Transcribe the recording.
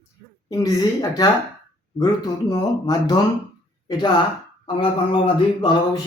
ইংরেজি একটা গুরুত্বপূর্ণ মাধ্যম, এটা আমরা বাংলা মাধ্যমিক ভালোভাবে।